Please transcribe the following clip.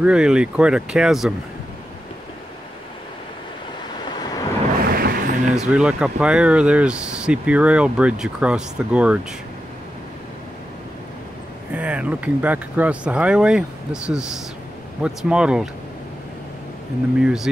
Really quite a chasm. And as we look up higher, there's CP Rail Bridge across the gorge. And looking back across the highway, this is what's modeled in the museum.